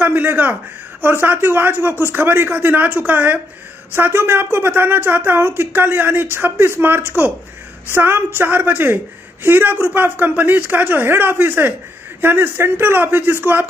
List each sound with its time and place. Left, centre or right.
0.0 s speech: right